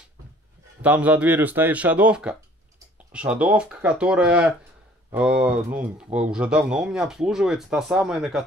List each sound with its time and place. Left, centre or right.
0.8 s speech: centre